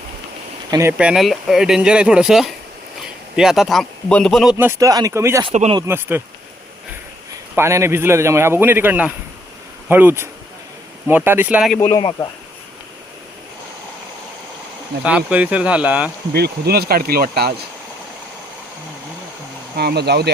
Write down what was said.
आणि हे panel danger आहे थोडंसं. ते आता थांब बंद पण होत नसतं आणि कमी जास्त पण होत नसतं. पाण्याने भिजलं त्याच्यामुळे. हा बघून ये तिकडनं हळूच. मोठा दिसला ना की बोलव माका. साफ परिसर झाला. बीळ खोदूनच काढतील वाटतं आज. हां, मग जाऊ दे.